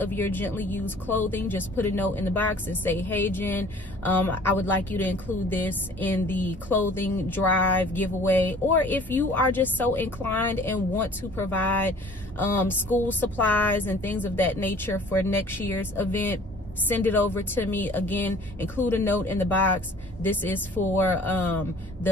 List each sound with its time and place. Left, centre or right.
0.0 s a woman's voice: centre